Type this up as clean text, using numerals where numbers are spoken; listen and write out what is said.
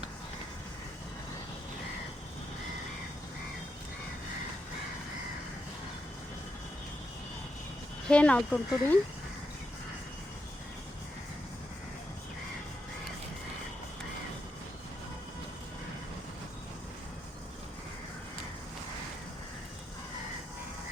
খেয়ে নাও টুনটুনি।